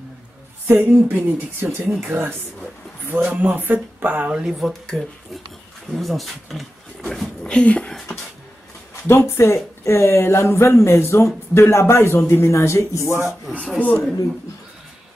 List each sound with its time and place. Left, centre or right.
0.7 s speech: right
3.1 s speech: right
4.3 s speech: centre
4.6 s speech: centre
7.4 s speech: centre
9.0 s speech: left
13.7 s speech: left